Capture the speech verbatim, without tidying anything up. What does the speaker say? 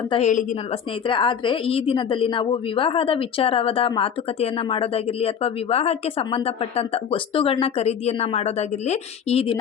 ಅಂತ ಹೇಳಿದ್ದೀನಲ್ವ ಸ್ನೇಹಿತರೆ. ಆದರೆ ಈ ದಿನದಲ್ಲಿ ನಾವು ವಿವಾಹದ ವಿಚಾರವಾದ ಮಾತುಕತೆಯನ್ನು ಮಾಡೋದಾಗಿರಲಿ ಅಥವಾ ವಿವಾಹಕ್ಕೆ ಸಂಬಂಧಪಟ್ಟಂಥ ವಸ್ತುಗಳನ್ನ ಖರೀದಿಯನ್ನು ಮಾಡೋದಾಗಿರಲಿ ಈ ದಿನ.